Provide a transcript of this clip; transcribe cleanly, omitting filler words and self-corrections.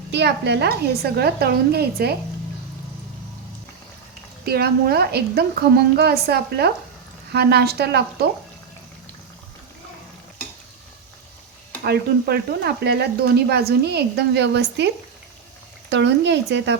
ती आपल्याला हे सगळं तळून घ्यायचं आहे. तिळामुळं एकदम खमंग असं आपलं हा नाश्ता लागतो. आलटून पलटून आपल्याला दोन्ही बाजूनी एकदम व्यवस्थित तळून घ्यायचे आहेत.